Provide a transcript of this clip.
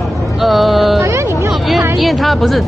因为你没有因为它不是。